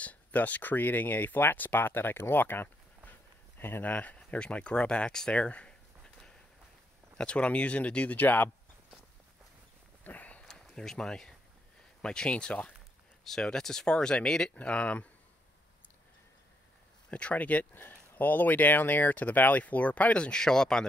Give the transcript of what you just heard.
thus creating a flat spot that I can walk on. And there's my Grub axe there. That's what I'm using to do the job. There's my chainsaw. So that's as far as I made it. I try to get all the way down there to the valley floor. Probably doesn't show up on the